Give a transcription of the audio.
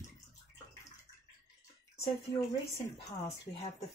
So for your recent past, we have the